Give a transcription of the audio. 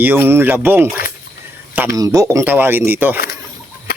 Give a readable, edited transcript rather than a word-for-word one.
Yung labong, tambo kung tawagin dito.